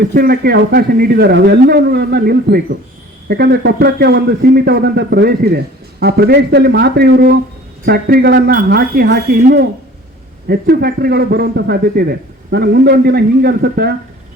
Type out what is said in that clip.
ವಿಸ್ತೀರ್ಣಕ್ಕೆ ಅವಕಾಶ ನೀಡಿದ್ದಾರೆ. ಅವೆಲ್ಲವನ್ನ ನಿಲ್ಲಿಸಬೇಕು. ಯಾಕಂದ್ರೆ ಕೊಪ್ಪಳಕ್ಕೆ ಒಂದು ಸೀಮಿತವಾದಂಥ ಪ್ರದೇಶ ಇದೆ. ಆ ಪ್ರದೇಶದಲ್ಲಿ ಮಾತ್ರ ಇವರು ಫ್ಯಾಕ್ಟ್ರಿಗಳನ್ನು ಹಾಕಿ ಹಾಕಿ ಇನ್ನೂ ಹೆಚ್ಚು ಫ್ಯಾಕ್ಟ್ರಿಗಳು ಬರುವಂಥ ಸಾಧ್ಯತೆ ಇದೆ. ನನಗೆ ಮುಂದೊಂದು ದಿನ ಹಿಂಗೆ ಅನ್ಸುತ್ತೆ.